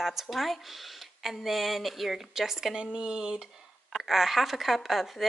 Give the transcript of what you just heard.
That's why. And then you're just gonna need a half a cup of